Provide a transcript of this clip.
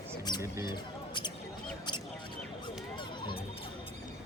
สิ่งดีๆ